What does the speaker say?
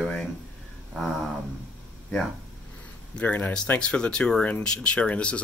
Doing. Yeah. Very nice. Thanks for the tour and sharing. This is